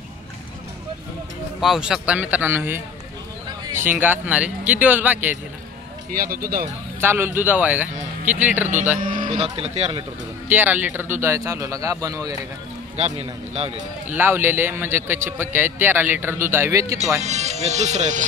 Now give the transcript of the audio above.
पाहू शकता मित्रांनो, हे शिंगा असणारे. किती दिवस बाकी आहे तिला? ही आता दुधावर. चालू दुधावर आहे का? किती लिटर दूध आहे? दुधात तिला 13 लिटर दूध आहे. 13 लिटर दूध आहे चालूला. गाभण वगैरे का? गाभणी नाही, लावलेले. लावलेले म्हणजे कच्चे पक्के आहे. 13 लिटर दूध आहे. वेत किती आहे? वेत दुसरं आहे.